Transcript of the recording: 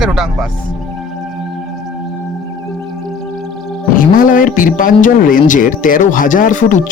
Rohtang pass. হিমালয়ের পীরপাঞ্জাল রেঞ্জের 13,000 foot.